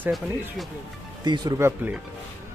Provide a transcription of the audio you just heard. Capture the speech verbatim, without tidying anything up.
है पनीर? तीस रुपया प्लेट।